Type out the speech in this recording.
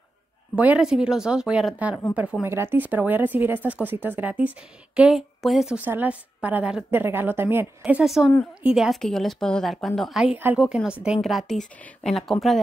Voy a recibir los dos, voy a dar un perfume gratis, pero voy a recibir estas cositas gratis que puedes usarlas para dar de regalo también. Esas son ideas que yo les puedo dar cuando hay algo que nos den gratis en la compra de